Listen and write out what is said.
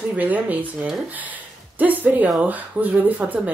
Really amazing. This video was really fun to make.